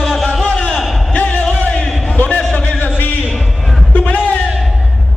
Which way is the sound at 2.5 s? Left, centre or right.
Left.